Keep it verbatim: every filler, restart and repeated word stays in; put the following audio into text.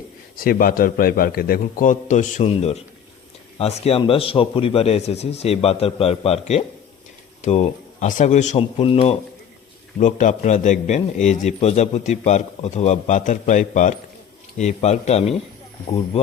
সেই বাটারফ্লাই পার্কে। দেখুন কত সুন্দর। আজকে আমরা সপরিবারে এসেছি সেই বাটারফ্লাই পার্কে। তো আশা করি সম্পূর্ণ ব্লগটা আপনারা দেখবেন। এই যে প্রজাপতি পার্ক অথবা বাটারফ্লাই পার্ক, এই পার্কটা আমি ঘুরবো।